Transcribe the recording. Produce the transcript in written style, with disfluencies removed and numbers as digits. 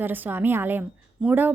స్వామి ఆలయం. మూడవ.